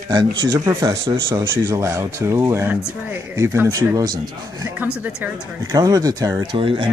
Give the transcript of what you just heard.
And she's a professor, so she's allowed to. And That's right. Even if she wasn't. It comes with the territory. It comes with the territory. And